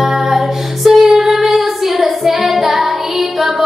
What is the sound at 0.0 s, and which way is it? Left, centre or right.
Music, centre.